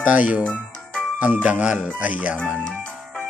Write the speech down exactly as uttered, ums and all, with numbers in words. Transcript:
Tayo, ang dangal ay yaman.